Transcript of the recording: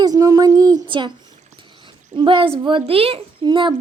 Різноманіття. Без води не.